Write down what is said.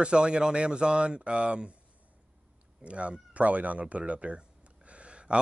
Selling it on Amazon. I'm probably not going to put it up there. I